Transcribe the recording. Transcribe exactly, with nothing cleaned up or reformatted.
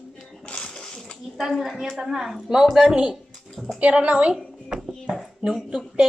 Kita nila niya tanan. Mao gani. Okay ra na oy. Nugtug.